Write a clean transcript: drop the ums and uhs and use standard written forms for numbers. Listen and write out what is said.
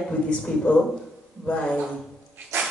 With these people by.